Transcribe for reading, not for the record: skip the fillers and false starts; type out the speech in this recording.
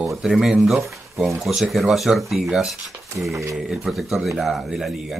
Tremendo con José Gervasio Artigas, el protector de la liga.